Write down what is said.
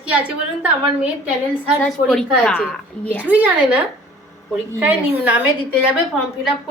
কি আছে বলুন তো? আমার মেয়ের ট্যালেন্ট সার্চ পরীক্ষা আছে। কিছুই জানে না, পরীক্ষায় নামে দিতে যাবে, form fill up.